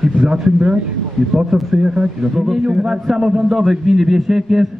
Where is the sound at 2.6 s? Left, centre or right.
Centre.